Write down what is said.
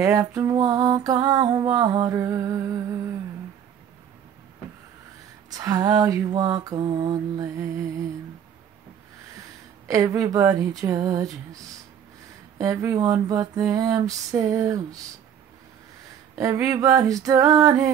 Have to walk on water. It's how you walk on land. Everybody judges everyone but themselves. Everybody's done it.